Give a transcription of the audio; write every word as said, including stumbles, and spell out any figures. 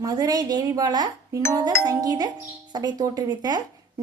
மதுரை தேவிபாலா வினோத சங்கீத சபை தோற்றுவித்த.